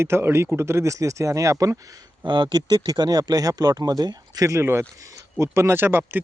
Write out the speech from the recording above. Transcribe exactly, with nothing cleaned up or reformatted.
इथं अळी कुठेतरी दिसली असती आणि आपण कित्येक ठिकाणी आपल्या ह्या प्लॉटमध्ये फिरलेलो आहेत. उत्पन्नाच्या बाबतीत.